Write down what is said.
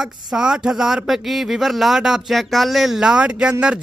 60,000 रुपए की। वीवर लाट आप चेक कर लें, लाट के अंदर।